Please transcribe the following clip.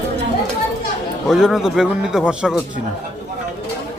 ওই জন্য তো বেগুন নিতে ভরসা করছি না।